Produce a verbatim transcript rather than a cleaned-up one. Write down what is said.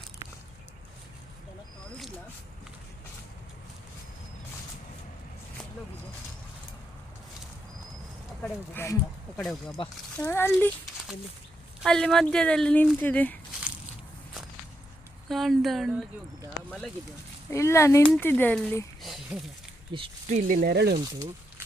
ದನ ಕಾಣುದಿಲ್ಲ. ಎಲ್ಲೋಗಿದೆ? ಆ ಕಡೆ ಹೋಗುದಾ ಅಂತ? ಆ ಕಡೆ ಹೋಗುವ ಬಾ. ಅಲ್ಲಿ. ಎಲ್ಲಿ? ಅಲ್ಲಿ ಮಧ್ಯದಲ್ಲಿ ನಿಂತಿದೆ, ಕಾಣ್ತಾ ಉಂಟು. ಒಳಗೆ ಹೋಗುದಾ, ಮಲಗಿದೆ? ಇಲ್ಲ, ನಿಂತಿದೆ ಅಲ್ಲಿ. ಇಷ್ಟು ಇಲ್ಲಿ ನೆರಳುಂಟು.